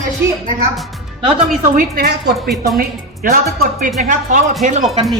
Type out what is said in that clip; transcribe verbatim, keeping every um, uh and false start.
อาชีพนะครับเราจะมีสวิตช์นะฮะกดปิดตรงนี้ เดี๋ยวเราจะกดปิดนะครับพร้อมกับ test ระบบกันหนีบ